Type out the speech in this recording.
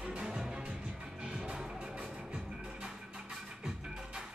(no speech)